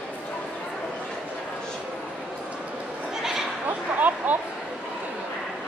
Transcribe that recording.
Up, up, up.